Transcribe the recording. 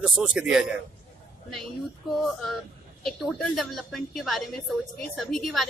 सोच के दिया जाए? नहीं, यूथ को एक टोटल डेवलपमेंट के बारे में सोच के, सभी के बारे।